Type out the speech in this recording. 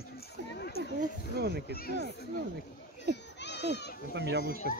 Слоники, так, слоники. Ну, там яблучко.